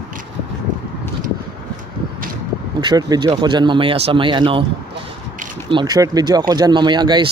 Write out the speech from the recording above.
Mag-short video ako dyan mamaya sa may ano. Mag-short video ako dyan mamaya, guys.